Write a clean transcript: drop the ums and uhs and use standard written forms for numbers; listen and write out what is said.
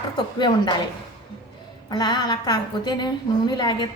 తక్కువే ఉండాలి. అలా కాకపోతే నూనె లాగే.